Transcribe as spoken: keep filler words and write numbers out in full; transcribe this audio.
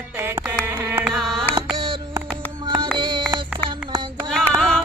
कहना। गुरु मारे समझा।